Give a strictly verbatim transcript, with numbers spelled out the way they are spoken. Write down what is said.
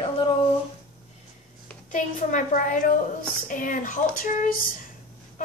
A little thing for my bridles and halters.